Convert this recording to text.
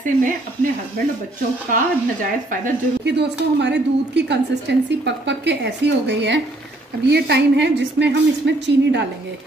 ऐसे में अपने हस्बैंड और बच्चों का नाजायज़ फ़ायदा जरूर। कि दोस्तों हमारे दूध की कंसिस्टेंसी पक पक के ऐसी हो गई है। अब ये टाइम है जिसमें हम इसमें चीनी डालेंगे।